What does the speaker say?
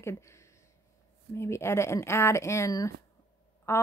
Could maybe edit and add in all.